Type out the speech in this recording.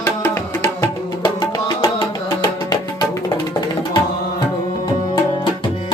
ಗುರುಪಾದ ಪೂಜೆ ಮಾಡೋ.